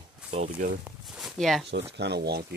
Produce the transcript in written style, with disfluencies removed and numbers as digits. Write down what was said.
Weld together. Yeah. So it's kind of wonky.